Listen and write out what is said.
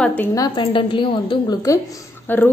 பார்த்தீங்கன்னா பெண்டன்ட்லேயும் வந்து உங்களுக்கு.